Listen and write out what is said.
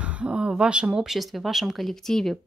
В вашем обществе, в вашем коллективе.